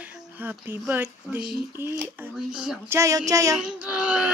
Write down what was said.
Happy birthday, Ian. 加油加油！